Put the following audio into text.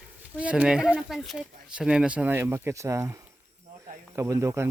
Kuya, bili ka na ng pansit. Sanay na sanay umakyat sa kabundukan.